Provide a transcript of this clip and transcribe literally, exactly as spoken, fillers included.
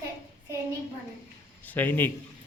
सैनिक बनन. सैनिक.